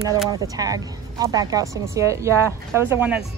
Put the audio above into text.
Another one with a tag. I'll back out so you can see it. Yeah, that was the one that's